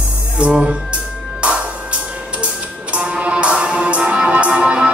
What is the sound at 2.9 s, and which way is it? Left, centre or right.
Music, right.